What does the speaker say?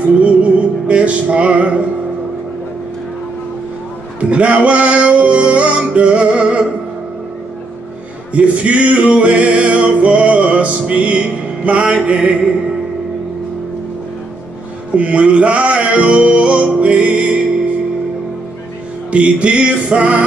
Foolish heart. But now I wonder if you ever speak my name. Will I always be defined?